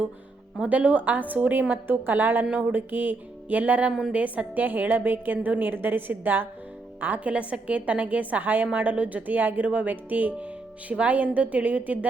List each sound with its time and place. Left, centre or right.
0.6 s a woman's voice: right